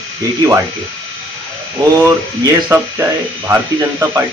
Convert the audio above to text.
एक ही वार्ड के, और ये सब क्या है, भारतीय जनता पार्टी।